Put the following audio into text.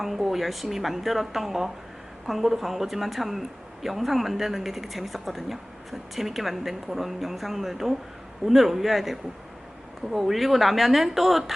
광고 열심히 만들었던 거, 광고도 광고지만 참 영상 만드는 게 되게 재밌었거든요. 그래서 재밌게 만든 그런 영상물도 오늘 올려야 되고, 그거 올리고 나면은 또.